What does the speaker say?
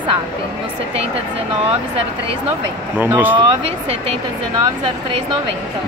WhatsApp, no 7019 0390. 9 7019 0390.